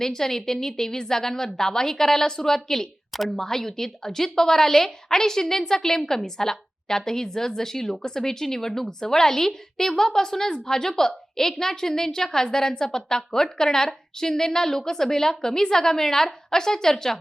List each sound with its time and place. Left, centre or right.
0.0 s a woman's voice: centre